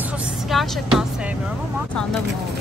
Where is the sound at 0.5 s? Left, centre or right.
Centre.